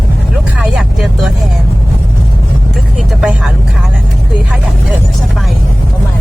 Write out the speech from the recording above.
ลูกค้าอยากเจอตัวแทน ก็คือจะไปหาลูกค้าแล้วคือถ้าอยากเจอก็จะไปประมาณ